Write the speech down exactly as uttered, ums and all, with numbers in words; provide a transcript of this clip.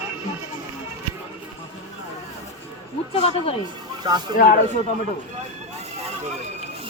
উচ্ছে কত করে? আড়াইশো টমেটো।